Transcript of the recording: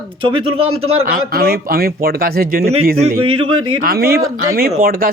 ছবি তুলবো আমি তোমার গায়ে তুলবো। আমি পডকাস্টের জন্য ফিজ নিই। আমি পডকাস্ট।